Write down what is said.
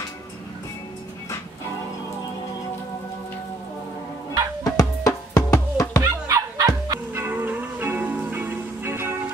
(no speech)